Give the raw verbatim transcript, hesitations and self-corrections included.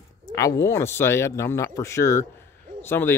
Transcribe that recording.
I want to say, and I'm not for sure, some of the